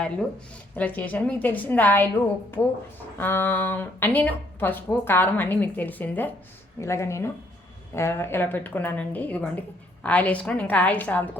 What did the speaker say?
ఇలా చేశాను. మీకు తెలిసింది ఆయిల్, ఉప్పు, అన్నీ, పసుపు, కారం అన్నీ మీకు తెలిసిందే. ఇలాగ నేను ఇలా పెట్టుకున్నానండి. ఇదిగోండి ఆయిల్ వేసుకున్నాను. ఇంకా ఆయిల్ చాలదు.